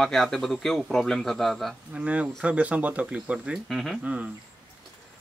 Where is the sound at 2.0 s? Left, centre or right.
Centre.